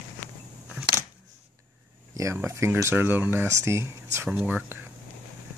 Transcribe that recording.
Yeah, my fingers are a little nasty. It's from work.